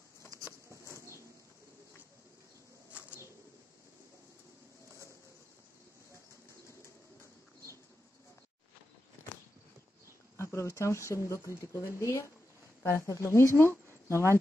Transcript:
Aprovechamos el segundo crítico del día para hacer lo mismo. Normalmente.